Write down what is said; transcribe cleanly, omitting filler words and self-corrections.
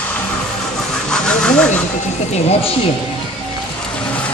Не разговаривайте по частоте вообще.